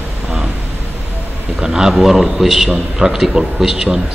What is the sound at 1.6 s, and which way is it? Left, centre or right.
A man's voice, centre.